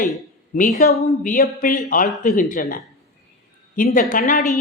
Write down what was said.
மிகவும் வியப்பில் ஆழ்த்துகின்றன. இந்த கண்ணாடி.